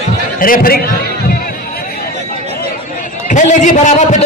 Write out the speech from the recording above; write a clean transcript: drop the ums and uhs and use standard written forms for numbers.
Referee खेल लीजिए बराबर पे।